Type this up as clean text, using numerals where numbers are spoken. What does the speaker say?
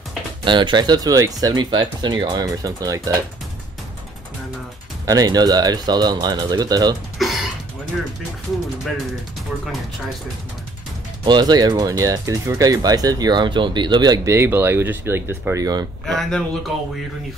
I know, triceps are like 75% of your arm or something like that. I know. I didn't know that. I just saw that online. I was like, what the hell? When you're a big fool, it's better to work on your triceps more. Well, that's like everyone, yeah. Because if you work out your biceps, your arms won't be, they'll be like big, but like it would just be like this part of your arm. Yeah, and then it'll look all weird when you